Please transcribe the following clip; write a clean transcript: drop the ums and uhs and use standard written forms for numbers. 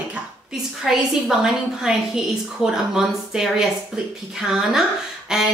This crazy vining plant here is called a Monstera splitpiana, and